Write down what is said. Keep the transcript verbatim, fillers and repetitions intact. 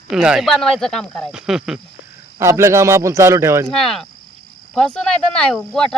ते नाही. बनवायचं काम करायचं. आपलं काम आपण चालू ठेवायचं. हा, फसू नाही तर नाही हो, गोठा.